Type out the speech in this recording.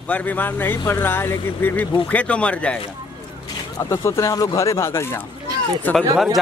पर बीमार नहीं पड़ रहा है, लेकिन फिर भी भूखे तो मर जाएगा। अब तो सोच रहे हैं हम लोग घरे भागल जाओ। पर घर।